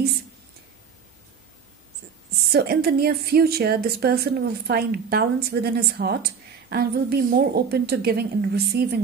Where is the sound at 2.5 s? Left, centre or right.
Right.